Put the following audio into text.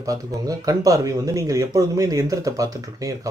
பார்த்துக்கோங்க. கண் பார்வை வந்து நீங்கள் எப்பொழுதுமே இந்த எந்திரத்தை பார்த்துட்டு இருக்கே இருக்க.